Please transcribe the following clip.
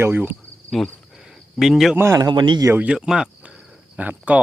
ยวอยู่นู่น บินเยอะมากนะครับ วันนี้เหยี่ยวเยอะมาก นะครับ ก็